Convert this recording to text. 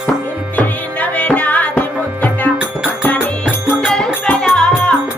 ఇంటి వినవే నాది ముచ్చట అంత నీకు తెల్పెదా.